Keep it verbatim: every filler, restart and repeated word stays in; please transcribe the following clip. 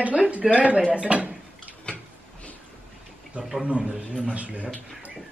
Good girl भइरहेछ। टन्नु हुँदो रहेछ यो मासुले यार।